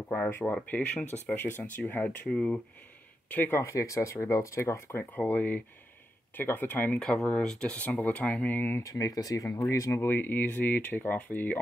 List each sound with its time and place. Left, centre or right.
0.3 s speech: left
2.2 s speech: centre
3.3 s speech: left
3.6 s speech: left
5.3 s speech: left
7.0 s speech: centre
8.8 s speech: left
10.0 s speech: left